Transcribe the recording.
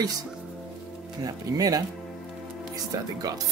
La primera está The.